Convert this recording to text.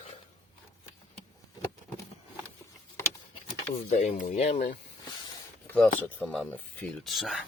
Zdejmujemy. Proszę, co mamy w filtrze.